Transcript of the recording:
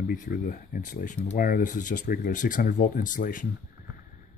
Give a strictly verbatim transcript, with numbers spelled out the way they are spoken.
Be through the insulation of the wire. This is just regular six hundred volt insulation.